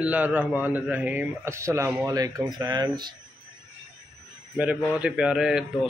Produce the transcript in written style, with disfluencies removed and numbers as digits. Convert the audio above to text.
बिस्मिल्लाहिर्रहमानिर्रहीम। अस्सलाम वालेकुम फ्रेंड्स, मेरे बहुत ही प्यारे दोस्त।